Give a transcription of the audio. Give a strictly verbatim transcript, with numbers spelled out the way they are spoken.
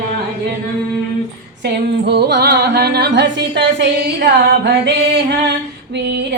రాజనం శంభువాహన భసిత శైలాభదేహ వీర.